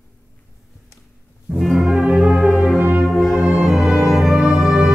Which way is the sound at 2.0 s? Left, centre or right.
Centre.